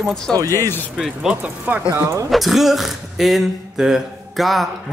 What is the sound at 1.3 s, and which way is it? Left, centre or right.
Speech, right.